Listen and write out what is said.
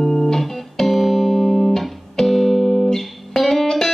(no speech)